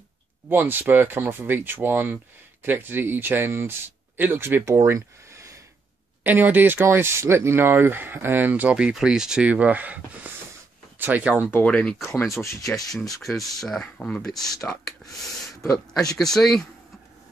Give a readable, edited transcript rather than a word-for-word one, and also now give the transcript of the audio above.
One spur coming off of each one, connected at each end. It looks a bit boring. Any ideas, guys? Let me know, and I'll be pleased to take on board any comments or suggestions, because I'm a bit stuck. But as you can see,